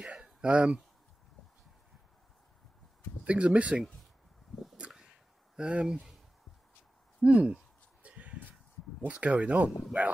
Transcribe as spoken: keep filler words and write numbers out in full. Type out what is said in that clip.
Um, things are missing. Um, hmm. What's going on? Well,